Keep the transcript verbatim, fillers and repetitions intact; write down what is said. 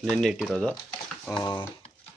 ನಿನ್ನೆ ಇಟ್ಟಿರೋದು. ಆ,